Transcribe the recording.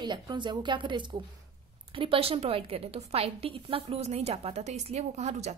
Electrons है वो क्या कर रहे हैं, इसको रिपल्शन प्रोवाइड कर रहे हैं, तो 5D इतना क्लोज नहीं जा पाता, तो इसलिए वो कहाँ रुक जाता।